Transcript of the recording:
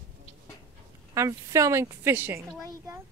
I'm filming fishing.